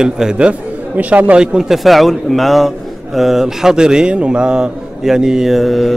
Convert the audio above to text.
الأهداف، وإن شاء الله يكون تفاعل مع الحاضرين ومع يعني.